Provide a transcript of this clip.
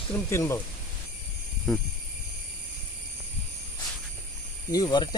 Cream ತಿನ್ಬೋದು. ಈ ಹೊರಟೆ.